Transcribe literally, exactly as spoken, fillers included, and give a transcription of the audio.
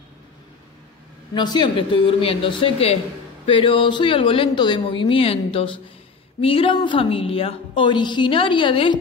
No siempre estoy durmiendo, sé que, pero soy algo lento de movimientos. Mi gran familia, originaria de